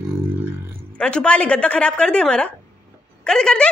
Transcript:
हाँ, छुपा ले, गद्दा खराब कर दे हमारा, कर दे, कर दे।